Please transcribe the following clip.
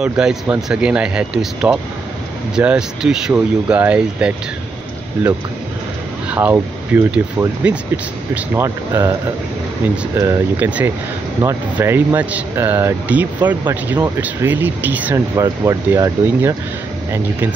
Guys, once again I had to stop just to show you guys that look how beautiful. Means it's not means you can say not very much deep work, but you know it's really decent work what they are doing here. And you can